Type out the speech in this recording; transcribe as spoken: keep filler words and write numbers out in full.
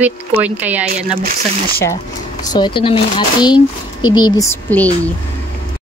Sweet corn, kaya yan, nabuksan na siya. So, ito naman yung ating i-display.